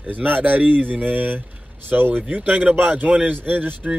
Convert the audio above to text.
It's not that easy, man. So if you thinking about joining this industry,